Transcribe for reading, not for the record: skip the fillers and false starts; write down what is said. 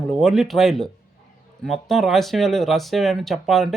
Only trial మొత్తం రహస్యం ఏమి చెప్పాలంటే.